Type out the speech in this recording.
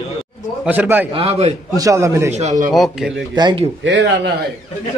Bashar भाई। हाँ भाई। इंशाअल्लाह मिलेंगे। इंशाअल्लाह। Okay, thank you. फिर आना है।